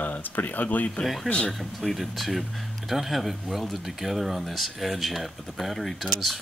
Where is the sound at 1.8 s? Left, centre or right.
Centre.